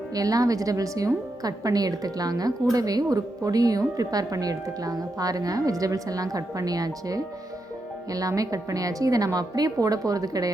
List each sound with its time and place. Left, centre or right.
0.1 s a woman's voice: right